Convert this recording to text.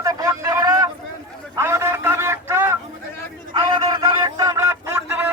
Vote দেব না। আমাদের দাবি একটা, আমাদের দাবি একটা, আমরা ভোট দেব।